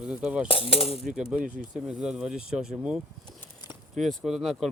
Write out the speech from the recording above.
Prezentować replikę broni, czyli chcemy 0,28U. Tu jest składana.